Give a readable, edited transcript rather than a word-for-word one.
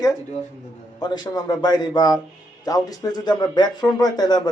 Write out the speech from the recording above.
অনেক সময় আমরা বাইরে বা আউট স্পেস যদি আমরা ব্যাক ফ্রন্ট হয় তাহলে আমরা।